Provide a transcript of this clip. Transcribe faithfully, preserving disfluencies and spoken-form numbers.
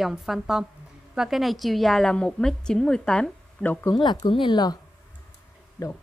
Dòng Phantom. Và cây này chiều dài là một mét chín mươi tám, độ cứng là cứng L. Độ